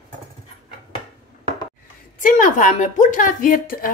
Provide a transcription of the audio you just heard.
Zimmerwarme Butter wird